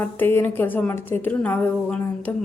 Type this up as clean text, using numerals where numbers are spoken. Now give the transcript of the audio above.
ಮತ್ತೆ ಏನೋ ಕೆಲಸ ಮಾಡ್ತಾಯಿದ್ರು, ನಾವೇ ಹೋಗೋಣ ಅಂತ.